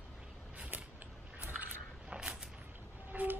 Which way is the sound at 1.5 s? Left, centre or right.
Right.